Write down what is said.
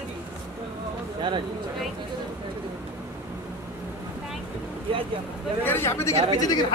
यहाँ पे देखिए, पीछे देखिए।